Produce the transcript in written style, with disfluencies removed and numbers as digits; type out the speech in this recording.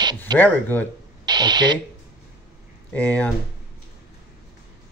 Very good. Okay, and.